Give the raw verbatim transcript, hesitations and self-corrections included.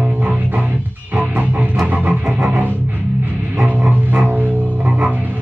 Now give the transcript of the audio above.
(no speech)